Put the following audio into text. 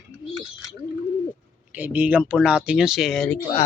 Kaibigan po natin yun si Eric.